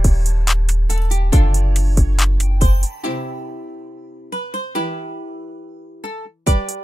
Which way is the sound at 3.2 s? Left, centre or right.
Left.